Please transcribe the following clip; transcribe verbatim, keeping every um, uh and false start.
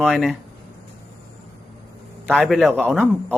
น่อยเนี่ย ตายไปแล้วก็เอาน้ำเอา